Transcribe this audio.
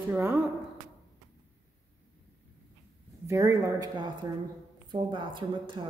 Throughout. Very large bathroom, full bathroom with tub.